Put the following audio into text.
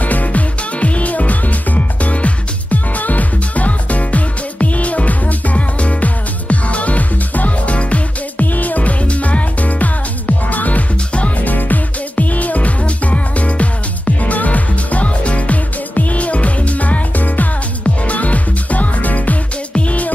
(no speech)